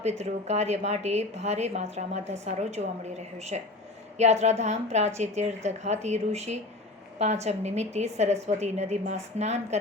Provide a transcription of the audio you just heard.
પિતૃ કાર્ય માટે ભારે માત્રામાં ધસારો જોવા મળી રહ્યો છે. યાત્રાધામ પ્રાચી તીર્થ ખાતે ઋષિ પાંચમ નિમિત્તે સરસ્વતી નદીમાં સ્નાન.